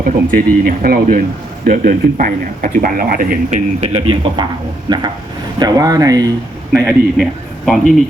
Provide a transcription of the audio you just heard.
ปฐมเจดีย์เนี่ยถ้าเราเดินเดินเดินขึ้นไปเนี่ยปัจจุบันเราอาจจะเห็นเป็นระเบียงเปล่าๆนะครับ แต่ว่าในอดีตเนี่ยตอนที่มี